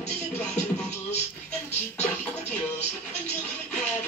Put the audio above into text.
The vibrato bottles and keep taking the pills until the required.